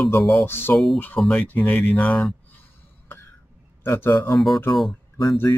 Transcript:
of the Lost Souls from 1989. That's Umberto Lenzi